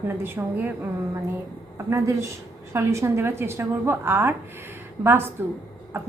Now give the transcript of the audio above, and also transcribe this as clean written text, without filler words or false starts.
আপনাদের সঙ্গে মানে আপনাদের সলিউশন দেওয়ার চেষ্টা করব। আর বাস্তু।